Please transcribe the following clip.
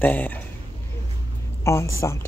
That on something.